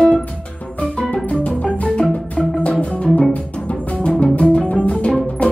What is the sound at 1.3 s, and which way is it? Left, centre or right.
Music, left.